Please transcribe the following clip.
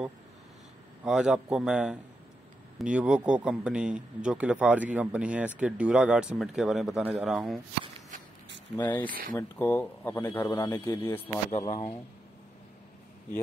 आज आपको मैं न्यूवोको कंपनी, जो कि लफार्ज की कंपनी है, इसके ड्यूरागार्ड सीमेंट के बारे में बताने जा रहा हूँ। मैं इस सीमेंट को अपने घर बनाने के लिए इस्तेमाल कर रहा हूँ। यह।